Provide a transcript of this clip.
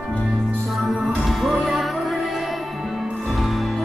Ya no voy a correr.